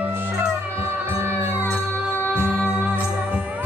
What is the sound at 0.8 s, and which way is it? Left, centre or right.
Music, right.